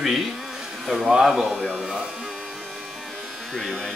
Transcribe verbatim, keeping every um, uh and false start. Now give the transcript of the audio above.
Arrival the other night. Pretty amazing.